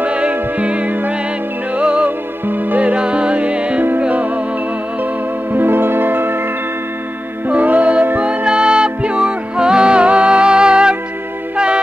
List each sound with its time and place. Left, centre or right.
0.0 s music: right
2.0 s music: right
2.8 s music: right
5.5 s music: right
7.4 s music: right
8.3 s music: centre